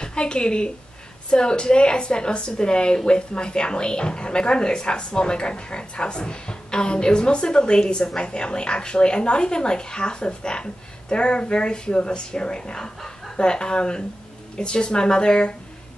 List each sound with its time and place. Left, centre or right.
0.0 s a woman's voice: left